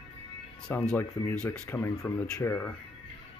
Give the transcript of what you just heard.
Sounds like the music's coming from the chair.